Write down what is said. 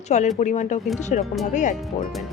জলের পরিমাণটাও কিন্তু সেরকমভাবেই অ্যাড করবেন।